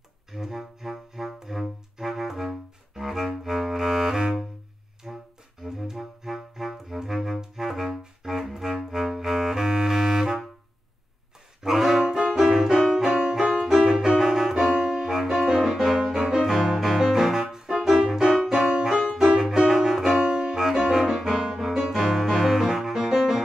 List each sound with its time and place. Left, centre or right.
0.3 s music: centre
11.6 s saxophone: centre
12.0 s brass instrument: centre
12.4 s music: centre
20.2 s music: right
20.5 s music: centre